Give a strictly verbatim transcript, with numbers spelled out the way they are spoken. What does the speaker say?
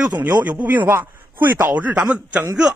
这个种牛有布病的话，会导致咱们整个。